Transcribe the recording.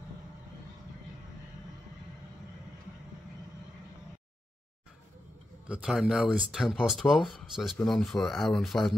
The time now is 10 past 12, so it's been on for an hour and 5